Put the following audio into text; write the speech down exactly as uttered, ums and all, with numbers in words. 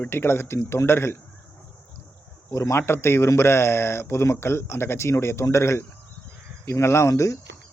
வெற்றி கழகத்தின் தொண்டர்கள், ஒரு மாற்றத்தை விரும்புகிற பொதுமக்கள், அந்த கட்சியினுடைய தொண்டர்கள், இவங்கெல்லாம் வந்து.